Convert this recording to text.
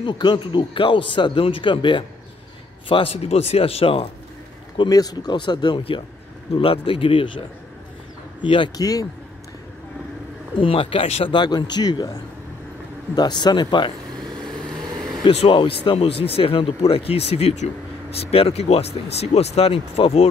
No canto do calçadão de Cambé. Fácil de você achar, ó. Começo do calçadão aqui, ó, do lado da igreja. E aqui uma caixa d'água antiga da Sanepar. Pessoal, estamos encerrando por aqui esse vídeo. Espero que gostem. Se gostarem, por favor,